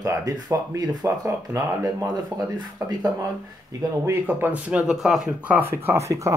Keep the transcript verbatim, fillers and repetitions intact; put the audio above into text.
Did fuck me the fuck up and all that motherfucker did fuck me come on. You're gonna wake up and smell the coffee, coffee, coffee, coffee.